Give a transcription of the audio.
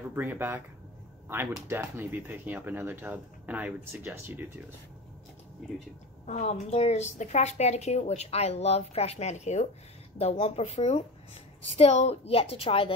Ever bring it back, I would definitely be picking up another tub, and I would suggest you do too. You do too. There's the Crash Bandicoot, which I love Crash Bandicoot. The Wumpa Fruit, still yet to try.